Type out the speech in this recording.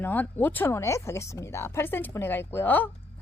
5,000원에 가겠습니다. 8cm 분해가 있고요.